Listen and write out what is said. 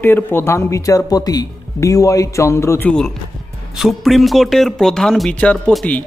প্রধান বিচারপতি dy Chandrachur. Supreme কোর্টের প্রধান বিচারপতি।